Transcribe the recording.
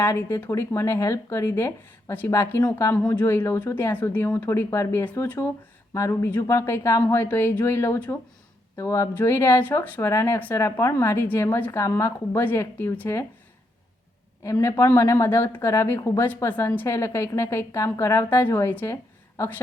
આ રીતે થોડીક મને હેલ્પ કરી દે, પછી બાકીનું કામ હું જોઈ લઉં છું. ત્યાં સુધી હું થોડીક વાર બેસું છું, મારું બીજું પણ કંઈ કામ હોય તો એ જોઈ લઉં છું. તો આપ જોઈ રહ્યા છો, સ્વરા અને અક્ષરા પણ મારી જેમ જ કામમાં ખૂબ જ એક્ટિવ છે. એમને પણ મને મદદ કરાવવી ખૂબ જ પસંદ છે, એટલે કંઈક ને કંઈક કામ કરાવતા જ હોય છે.